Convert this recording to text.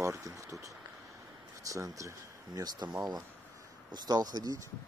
Паркинг тут в центре. Места мало. Устал ходить?